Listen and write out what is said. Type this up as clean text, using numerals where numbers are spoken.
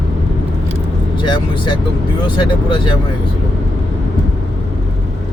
Jam হয়েছে একদম, দুই সাইডে পুরো জ্যাম হয়ে গেছিলো।